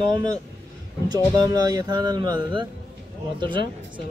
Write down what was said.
Nomi uncha odamlarga tanilmadida. Botirjon.